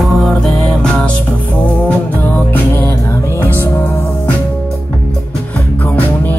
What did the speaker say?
Borde más profundo que el abismo. Como un